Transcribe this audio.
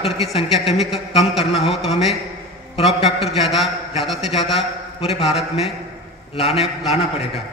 की संख्या कम करना हो तो हमें क्रॉप डॉक्टर ज़्यादा से ज़्यादा पूरे भारत में लाना पड़ेगा।